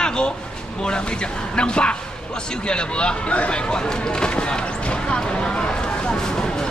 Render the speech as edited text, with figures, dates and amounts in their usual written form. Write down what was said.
5，无人欲食，200，我收起来就无啊，200块。